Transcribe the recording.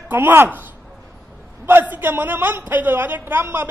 કમાલ. બસ કે મને મન થઈ ગયું, આજે ટ્રામમાં.